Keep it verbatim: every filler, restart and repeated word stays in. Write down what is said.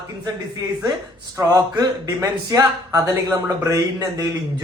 Parkinson disease, stroke, dementia, അതല്ലെങ്കിൽ നമ്മുടെ ബ്രെയിനിന് എന്തെങ്കിലും ഇഞ്ചുറി.